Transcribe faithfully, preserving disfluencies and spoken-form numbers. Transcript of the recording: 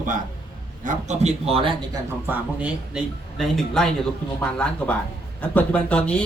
บาทนะครับก็เพียงพอแล้วในการทำฟาร์มพวกนี้ในในหนึ่งไร่เนี่ยลงทุนประมาณล้านกว่าบาทนั้นปัจจุบันตอนนี้